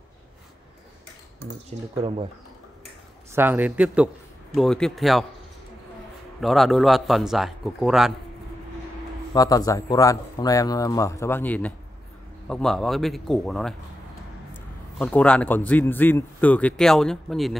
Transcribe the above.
Trên được QR10. Sang đến tiếp tục đôi tiếp theo, đó là đôi loa toàn giải của Coran. Loa toàn giải Coran, hôm nay em mở cho bác nhìn này. Bác mở bác biết cái củ của nó này. Con Coran này còn zin zin từ cái keo nhá, bác nhìn này.